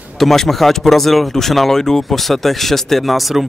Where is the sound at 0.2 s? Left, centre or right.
Centre.